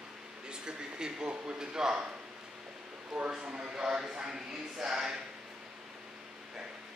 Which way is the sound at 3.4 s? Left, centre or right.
Right.